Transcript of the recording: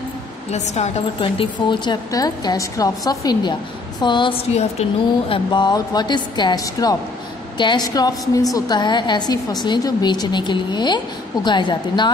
Let's start our 24 chapter, Cash Crops of India. First, you have to know about what is cash crop. Cash crops means होता है ऐसी फसलें जो बेचने के लिए उगाई जाती है।